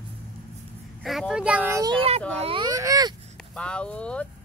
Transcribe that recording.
Atuh jangan lihat ya. PAUD.